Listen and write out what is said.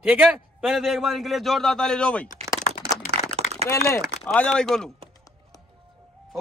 ठीक है, पहले तो एक बार इनके लिए जोरदार ताली दो भाई। पहले आ जा भाई गोलू।